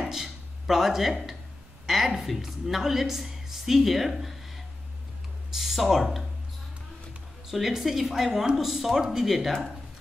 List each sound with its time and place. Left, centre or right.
0.1 s a sound: centre
1.9 s a woman's voice: centre
5.5 s speech: centre
7.5 s a woman's voice: centre